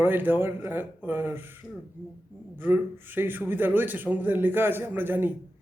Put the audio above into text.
লড়াই দেওয়ার সেই সুবিধা রয়েছে, সংবিধানে লেখা আছে, আমরা জানি।